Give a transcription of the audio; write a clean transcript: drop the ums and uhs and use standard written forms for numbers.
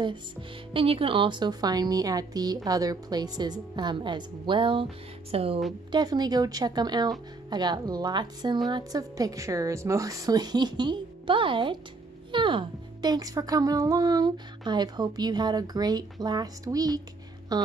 And you can also find me at the other places as well. So definitely go check them out. I got lots and lots of pictures mostly. But yeah, thanks for coming along. I hope you had a great last week.